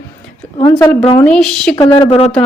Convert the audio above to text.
ಒಂದು ಸ್ವಲ್ಪ brownish colour ಬರೋ ತನಕ.